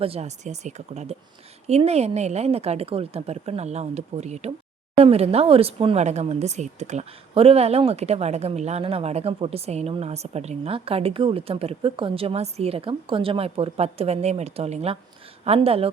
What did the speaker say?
ஜாஸ்தியாக சேர்க்கக்கூடாது. இந்த எண்ணெயில் இந்த கடுகு உளுத்தம் பருப்பு நல்லா வந்து பொரியட்டும். வடகம் இருந்தால் ஒரு ஸ்பூன் வடகம் வந்து சேர்த்துக்கலாம். ஒருவேளை உங்ககிட்ட வடகம் இல்லை, ஆனால் நான் வடகம் போட்டு செய்யணும்னு ஆசைப்படுறீங்கன்னா கடுகு, உளுத்தம் பருப்பு, கொஞ்சமாக சீரகம், கொஞ்சமாக இப்போ ஒரு 10 வெந்தயம் எடுத்தோம் இல்லைங்களா, அந்த அளவுக்கு.